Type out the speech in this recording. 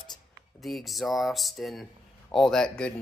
The exhaust and all that good.